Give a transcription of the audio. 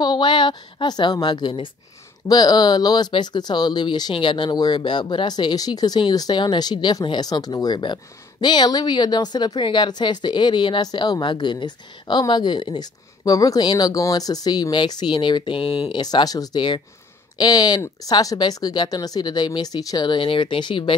For a while. I said, oh my goodness. But Lois basically told Olivia she ain't got nothing to worry about. But I said if she continues to stay on there, she definitely has something to worry about. Then Olivia don't sit up here and got attached to Eddie. And I said, oh my goodness. Oh my goodness. But Brooklyn ended up going to see Maxie and everything. And Sasha was there. And Sasha basically got them to see that they missed each other and everything. She